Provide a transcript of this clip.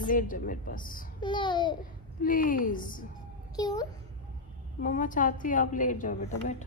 Late जाओ मेरे पास। नहीं। प्लीज। क्यों? मम्मा चाहती है आप लेट जाओ बेटा, बैठो।